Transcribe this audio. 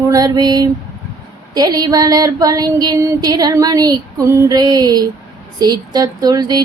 உணர்வே. தெளிவளர் பளிங்கின் திரள்மணி குன்றே சித்தத்துள்.